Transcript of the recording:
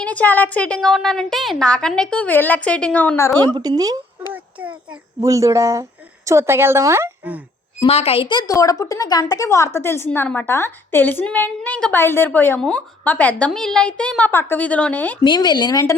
నేను చాలా ఎక్సైటింగ్ గా ఉన్నానంటే నాకన్నా ఎక్కువ వీళ్ళు ఎక్సైటింగ్ గా ఉన్నారు. ఏం పుట్టింది? బుల్దూడా. చూస్తాకెళ్దామా? మాకైతే దూడ పుట్టిన గంటకి వార్త తెలిసిందనమాట. తెలిసిన వెంటనే ఇంకా బయలుదేరిపోయాము. మా పెద్దమ్మ ఇల్లు అయితే మా పక్క వీధిలోనే. మేము వెళ్ళిన వెంటనే.